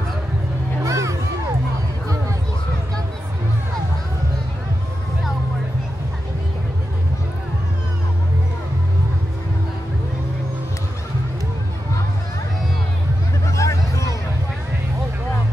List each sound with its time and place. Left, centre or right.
0.8 s music: right
13.5 s hubbub: left